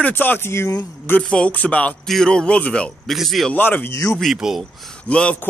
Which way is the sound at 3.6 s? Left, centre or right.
Left.